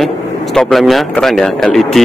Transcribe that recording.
Stop lampnya keren ya, LED.